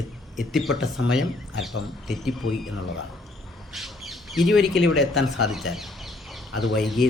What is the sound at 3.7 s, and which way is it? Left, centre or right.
Squawk, centre.